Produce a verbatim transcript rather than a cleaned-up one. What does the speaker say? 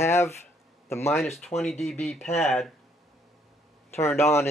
Have the minus twenty D B pad turned on.